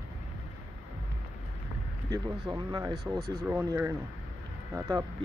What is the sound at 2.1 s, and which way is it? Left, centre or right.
Speech, centre.